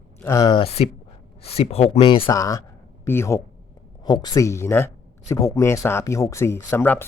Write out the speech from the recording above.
10 16 เมษาปี 6 64 นะ 16 เมษาปี 64สำหรับ